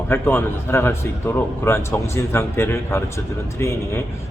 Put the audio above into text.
활동하면서 살아갈 수 있도록 그러한 정신 상태를 가르쳐주는 트레이닝을.